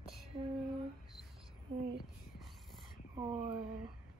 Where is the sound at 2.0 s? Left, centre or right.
Centre.